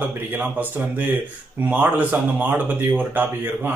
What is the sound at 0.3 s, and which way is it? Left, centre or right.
Speech, right.